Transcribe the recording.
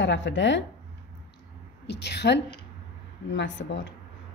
Tarafida ikki xil nimasi bor.